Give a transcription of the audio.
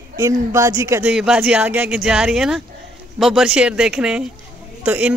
इन बाजी का जो ये बाजी आगे आगे जा रही है ना बब्बर शेर देखने, तो इन।